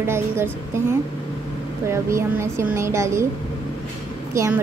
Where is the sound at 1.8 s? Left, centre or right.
Centre.